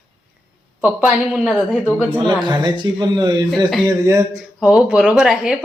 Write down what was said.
पप्पा आणि मुन्ना दादा हे दोघंच जण मला आणत. खाण्याची पण इंटरेस्ट नाही आहे त्याच्यात. हो, बरोबर आहे.